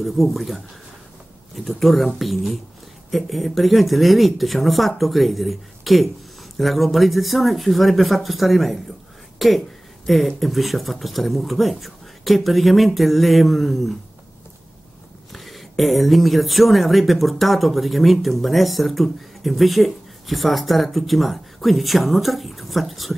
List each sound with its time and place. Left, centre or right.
0.0 s speech: centre
15.3 s speech: centre